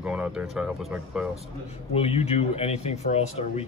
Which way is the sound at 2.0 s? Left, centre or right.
Left.